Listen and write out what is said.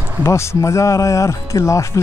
बस मज़ा आ रहा है यार कि लास्ट।